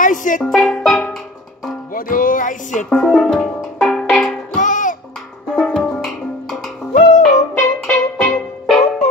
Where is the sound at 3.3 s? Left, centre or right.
Centre.